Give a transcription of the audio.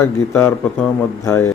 গীতার প্রথম অধ্যায়ে।